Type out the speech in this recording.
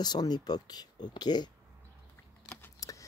À son époque. Ok.